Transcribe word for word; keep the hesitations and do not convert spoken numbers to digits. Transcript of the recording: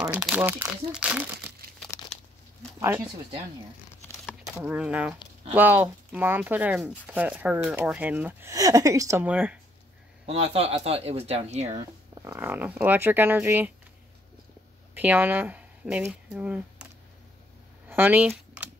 Well, Isn't it? I Chansey was down here. No. Well, Mom put her, put her or him somewhere. Well, no, I thought I thought it was down here. I don't know. Electric energy. Piana, maybe. I don't know. Honey.